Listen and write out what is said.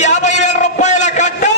50,000 రూపాయల కట్ట.